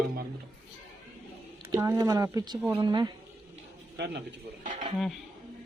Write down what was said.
மறந்துட்டோம். காஞ்ச மிளகா பிச்சு போடணுமே. காட்டு, நான் பிச்சு போடுறேன். ம்.